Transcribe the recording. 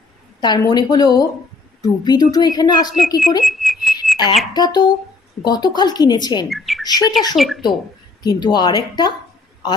তার মনে হলো, টুপি দুটো এখানে আসলো কি করে? একটা তো গতকাল কিনেছেন, সেটা সত্য, কিন্তু আরেকটা?